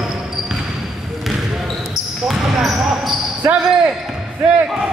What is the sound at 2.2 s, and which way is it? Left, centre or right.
Basketball bounce, centre.